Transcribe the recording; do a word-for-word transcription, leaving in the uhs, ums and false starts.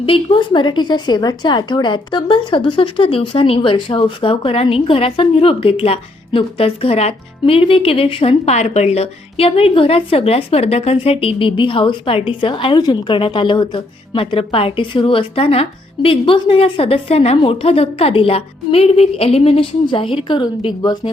Big boss मराठीच्या शेवटच्या आठवड्यात तब्बल सदुसष्ट दिवसांनी वर्षा उसगावकरांनी घराचा निरोप घेतला. नुकतंच घरात mid weak eviction पार पडलं. यावेळी घरात सगळ्या स्पर्धकांसाठी बीबी हाऊस पार्टीचं आयोजन करण्यात आलं होतं. मात्र पार्टी सुरू असताना बिग बॉसने या सदस्यांना मोठा धक्का दिला. Mid weak elimination जाहीर करून बिग बॉसने.